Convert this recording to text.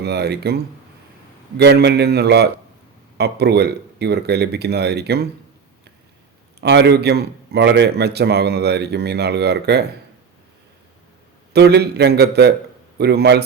ായിരിക്കും. ഗവൺമെൻറ്റിൽ നിന്നുള്ള അപ്രൂവൽ ഇവർക്ക് ലഭിക്കുന്നതായിരിക്കും. ആരോഗ്യം വളരെ മെച്ചമാകുന്നതായിരിക്കും ഈ നാളുകാർക്ക്. തൊഴിൽ രംഗത്ത് ഒരു.